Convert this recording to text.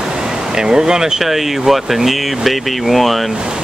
And we're going to show you what the new BB1